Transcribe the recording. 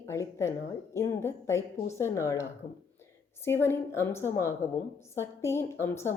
அளித்த நாள் இந்த தைப்பூச நாளாகும். சிவனின் அம்சமாகவும் சக்தியின் அம்சமாகவும்.